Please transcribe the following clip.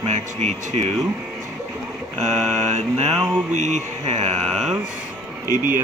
Max V2. Now we have ABS.